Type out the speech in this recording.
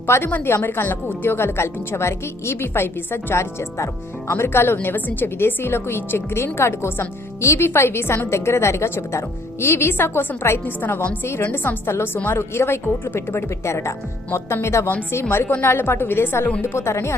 10 మంది అమెరికన్లకు ఉద్యోగాలు కల్పించే వారికి EB-5 visa జారీ చేస్తారు. అమెరికాలో నివసించే విదేశీయులకు ఇచ్చే గ్రీన్ కార్డు కోసం EB-5 వీసాను దగ్గరదారిగా చెబుతారు. ఈ వీసా కోసం ప్రయత్నిస్తున్న వంశీ రెండు సంస్థల్లో సుమారు 20 కోట్లు పెట్టుబడి పెట్టారట. మొత్తం మీద వంశీ మరికొన్నాళ్ల పాటు విదేశాల్లో ఉండిపోతారని.